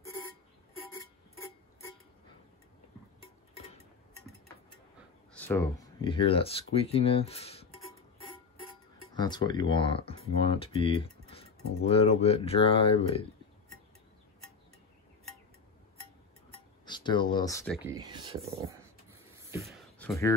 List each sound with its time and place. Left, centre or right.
5.3 s speech: centre
9.1 s speech: centre
16.8 s speech: centre
17.8 s speech: centre
19.3 s a sound: centre
20.0 s speech: centre